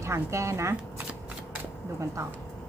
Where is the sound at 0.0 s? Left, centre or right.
Right.